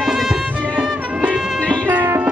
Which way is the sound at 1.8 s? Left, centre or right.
Right.